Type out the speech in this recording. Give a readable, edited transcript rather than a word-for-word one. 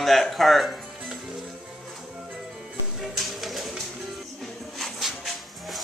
That cart.